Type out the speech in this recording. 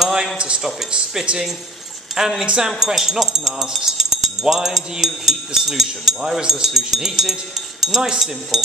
Time to stop it spitting. And an exam question often asks, why do you heat the solution? Why was the solution heated? Nice simple